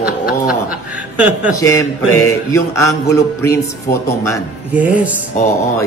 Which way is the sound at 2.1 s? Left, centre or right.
Centre.